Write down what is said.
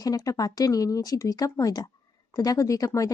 এখানে একটা পাত্রে নিয়ে নিয়েছি 2 কাপ ময়দা। তো দেখো 2 কাপ ময়দা।